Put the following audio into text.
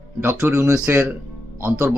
Doctor ইউনূসের।